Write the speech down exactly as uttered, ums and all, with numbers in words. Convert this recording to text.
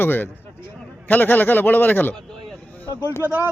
হয়ে গেছে। খেলো খেলো খেলো, বড় বারে খেলো।